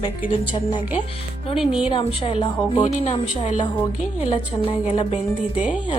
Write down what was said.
ಇದನ್ನು ಚೆನ್ನಾಗಿ. ನೋಡಿ, ನೀರಿನ ಅಂಶ ಎಲ್ಲ ಹೋಗಿ ಎಲ್ಲ ಚೆನ್ನಾಗೆಲ್ಲ ಬೆಂದಿದೆ.